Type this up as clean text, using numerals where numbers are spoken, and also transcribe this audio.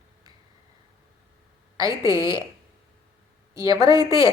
అయితే ఎవరైతే